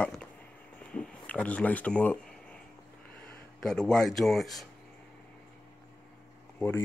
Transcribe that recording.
I just laced them up. Got the white joints. What do